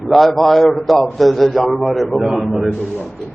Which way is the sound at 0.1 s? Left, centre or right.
Centre.